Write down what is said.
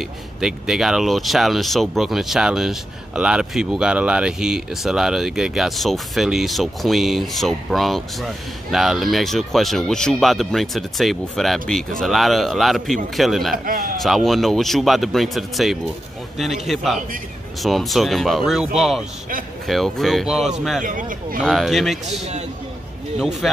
They got a little challenge, So Brooklyn Challenge. A lot of people got a lot of heat. It's a lot of, they got So Philly, So Queens, So Bronx. Right. Now let me ask you a question. What you about to bring to the table for that beat? Because a lot of people killing that. So I want to know what you about to bring to the table. Authentic hip hop. That's what I'm talking about. Real bars. Okay. Real bars matter. No gimmicks. No.